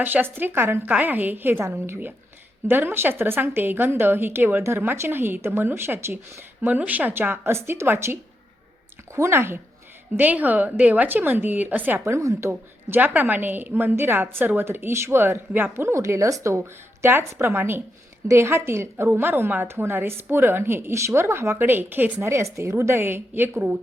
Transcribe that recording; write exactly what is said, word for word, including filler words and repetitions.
शास्त्रीय कारण काय आहे हे जाणून घेऊया. धर्मशास्त्र सांगते, गंध ही केवळ धर्माची नाही तर मनुष्याची मनुष्याच्या अस्तित्वाची खूण आहे. देह देवाचे मंदिर असे आपण म्हणतो. ज्याप्रमाणे मंदिरात सर्वत्र ईश्वर व्यापून उरलेला असतो, त्याचप्रमाणे देहातील रोमारोमात होणारे स्फुरण हे ईश्वर भावाकडे खेचणारे असते. हृदय, यकृत.